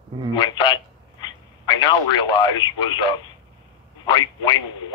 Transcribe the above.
Who in fact I now realize was a right-wing